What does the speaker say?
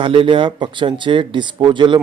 झालेल्या पक्ष्यांचे डिस्पोजल.